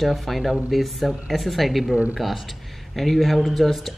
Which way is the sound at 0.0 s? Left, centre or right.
Centre.